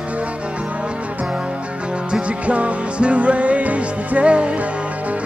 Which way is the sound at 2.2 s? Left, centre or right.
Right.